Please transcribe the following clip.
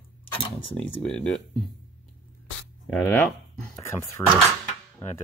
That's an easy way to do it. Got it out. I come through. That